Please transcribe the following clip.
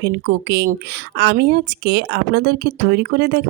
Cooking. আমি আজকে আপনাদেরকে তৈরি করে দেখা।